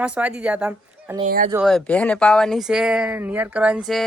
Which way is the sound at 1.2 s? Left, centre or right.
Right.